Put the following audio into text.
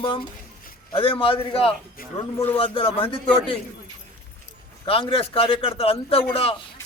అదే మాదిరిగా 200-300 మందితోటి కాంగ్రెస్ కార్యకర్తలు అంతా కూడా.